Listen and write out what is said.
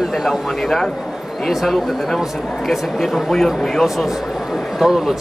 De la humanidad, y es algo que tenemos que sentirnos muy orgullosos todos los.